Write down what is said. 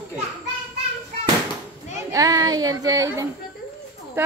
Ay, el Jaden.